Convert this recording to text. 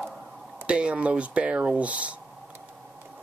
Damn those barrels.